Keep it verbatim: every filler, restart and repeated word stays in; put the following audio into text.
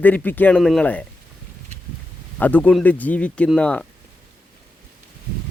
ധരിപ്പിക്കുകയാണ് നിങ്ങളെ. അതുകൊണ്ട് ജീവിക്കുന്ന.